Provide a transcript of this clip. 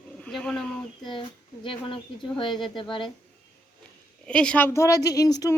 যে কোনো মুহূর্তে যে কোনো কিছু হয়ে যেতে পারে। এই সাপ ধরার যে ইনস্ট্রুমেন্ট।